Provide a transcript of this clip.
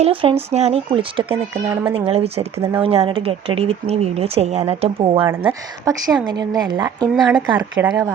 Hello friends, ഞാൻ ഈ കുളിച്ചിട്ടൊക്കെ നിൽക്കുന്ന കാണുമ്പോൾ നിങ്ങൾ വിചാരിക്കുന്നുണ്ടാവും ഞാനൊരു get ready with me video ചെയ്യാനായിട്ടും പോവാണെന്ന്. പക്ഷേ അങ്ങനെയൊന്നുമല്ല. ഇന്നാണ് കർക്കിടക.